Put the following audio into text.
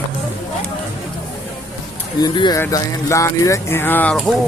မြင်တွေ့တဲ့အတိုင်းလာနေတဲ့အင်အားဟိုး။